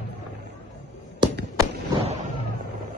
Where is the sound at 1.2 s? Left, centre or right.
Centre.